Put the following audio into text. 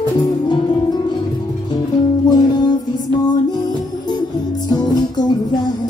One of these mornings you're gonna rise.